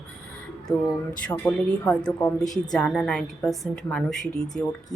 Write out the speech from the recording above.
তো সকলেরই হয়তো কম বেশি জানা, 90% মানুষেরই, যে ওর কী।